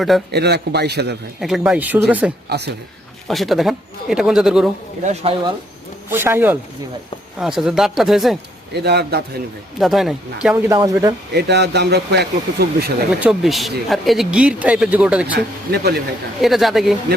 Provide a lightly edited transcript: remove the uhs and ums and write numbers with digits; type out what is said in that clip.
এটার? এটা রাখবো 22,000 ভাই। 1,22,000। সুযোগ আছে? আছে ভাই। পাশেরটা দেখান, এটা কোন জাতের গরু? এটা সাইওয়াল। শাহিওয়াল। জি ভাই। আচ্ছা, দাঁতটা হয়েছে? এটা দাঁত হয়নি ভাই। দাঁত হয় নাই। কেমন কি দাম আসবে এটার? এটা দাম রাখবো 1,24,000। 1,24,000। আর এই যে গির টাইপের যে গরুটা দেখছি, নেপালি ভাই এটা। এটা জাতে কি?